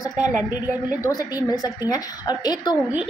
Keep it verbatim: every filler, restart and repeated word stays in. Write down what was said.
सकता है lengthy DI मिले, दो से तीन मिल सकती हैं और एक तो होंगी।